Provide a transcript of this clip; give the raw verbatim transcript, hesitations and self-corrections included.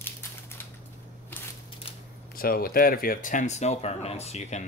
So with that, if you have ten snow permanents, you can